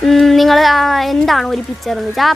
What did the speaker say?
നിങ്ങൾ എന്താണ് ഒരു പിക്ചർ എന്ന് വെച്ചാൽ ആ.